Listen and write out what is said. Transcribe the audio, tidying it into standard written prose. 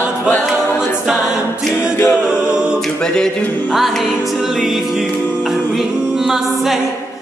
Well, it's time to go. I hate to leave you, I really must say.